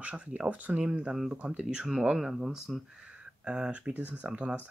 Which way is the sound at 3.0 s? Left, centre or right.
Right.